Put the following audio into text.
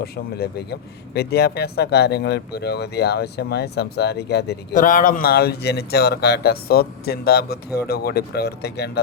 ലഭിക്കും. വിദ്യാഭ്യാസ കാര്യങ്ങളിൽ പുരോഗതി. ആവശ്യമായി സംസാരിക്കാതിരിക്കുക. ഉത്രാടം നാളിൽ ജനിച്ചവർക്കായിട്ട് സ്വചിന്താബുദ്ധിയോടുകൂടി പ്രവർത്തിക്കേണ്ട.